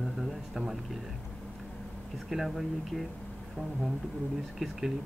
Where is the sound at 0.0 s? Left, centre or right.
Centre.